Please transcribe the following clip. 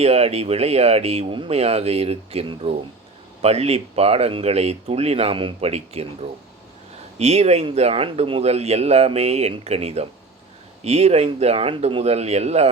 ஆடி விளையாடி உண்மையாக இருக்கின்றோம். பள்ளி பாடங்களை துள்ளி நாமும் படிக்கின்றோம். ஈரைந்து ஆண்டு முதல் எல்லாமே எண்கணிதம். ஈரைந்து ஆண்டு முதல் எல்லா.